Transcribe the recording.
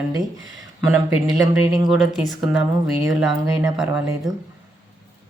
అండి. మనం pendulum reading కూడా తీసుకుందాము. వీడియో లాంగ్ అయినా పర్వాలేదు.